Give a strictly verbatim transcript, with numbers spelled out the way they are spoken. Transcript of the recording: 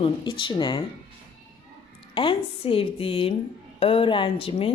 İçine en sevdiğim öğrencimin.